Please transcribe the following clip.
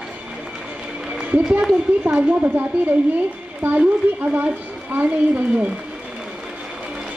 कृपया करके तालियां बजाते रहिए, तालियों की आवाज आ नहीं रही है।